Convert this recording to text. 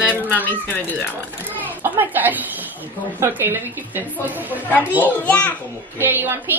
Then Mommy's gonna do that one. Oh my gosh. Okay, let me keep this. Here, you want pink?